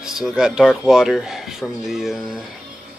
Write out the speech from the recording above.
Still got dark water from the